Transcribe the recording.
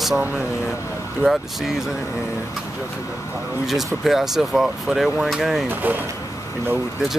Summer and throughout the season, and we just prepare ourselves for that one game. But, you know, that's